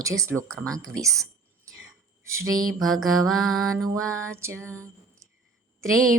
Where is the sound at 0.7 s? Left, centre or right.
Centre.